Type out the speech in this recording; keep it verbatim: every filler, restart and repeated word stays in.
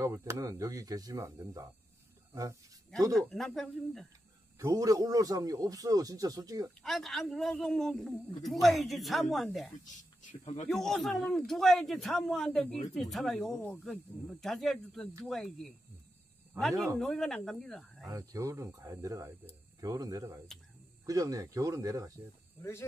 볼 때는 여기 계시면 안 된다. 예? 저도 남편입니다. 겨울에 올라올 사람이 없어요. 진짜 솔직히. 아, 안 그래서 뭐 죽어야지 사무한데. 요 옷은 죽어야지 사무한데 이렇게 살아요. 그 자세히 죽어야지. 나는 노이가 안 갑니다. 아, 겨울은 가야 내려가야 돼. 겨울은 내려가야 돼. 그죠, 형님? 겨울은 내려가셔야 돼.